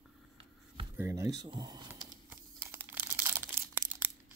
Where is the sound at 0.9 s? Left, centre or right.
Centre.